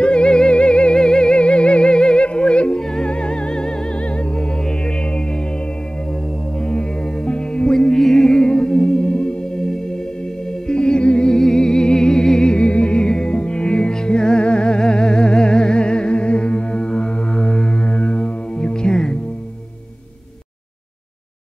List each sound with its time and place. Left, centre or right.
0.0 s music: left
6.6 s music: centre